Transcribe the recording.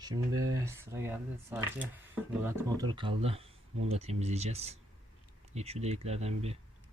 Şimdi sıra geldi, sadece rolanti motoru kaldı. Onu da temizleyeceğiz. İlk şu deliklerden bir.